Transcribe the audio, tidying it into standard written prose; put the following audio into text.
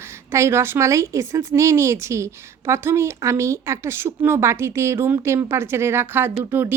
তাই রসমালাই এসেন্স নিয়ে নিয়েছি। প্রথমেই আমি একটা শুকনো বাটিতে রুম টেম্পারেচারে রাখা দুটো।